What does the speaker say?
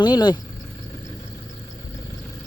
ນີ້ເລີຍ.